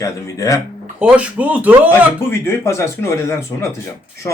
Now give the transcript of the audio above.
Geldin videoya. Hoş bulduk. Hacı, bu videoyu pazartesi günü öğleden sonra atacağım. Şu